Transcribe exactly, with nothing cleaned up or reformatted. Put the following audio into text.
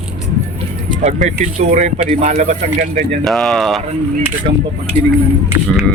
Pag may pintura yung pa di malabas ang ganda niyan. Oo. Parang gagamba pag tinignan. Mm.